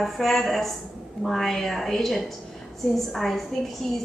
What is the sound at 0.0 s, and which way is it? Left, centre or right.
A woman's voice, centre.